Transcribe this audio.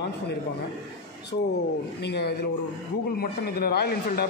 Launch பண்ணியிருப்பாங்க. So நீங்கள் இதில் ஒரு கூகுள் மட்டும் இதில் ராயல் என்ஃபீல்டு.